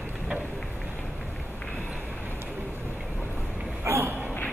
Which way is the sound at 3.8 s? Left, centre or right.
Right.